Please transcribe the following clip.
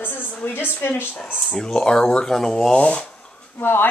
We just finished this. Need a little artwork on the wall. Well, I